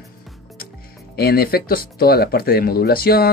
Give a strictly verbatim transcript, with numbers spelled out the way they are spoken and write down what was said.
En efectos, toda la parte de modulación.